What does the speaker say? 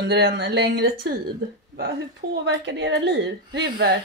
Under en längre tid. Hur påverkar det era liv? River?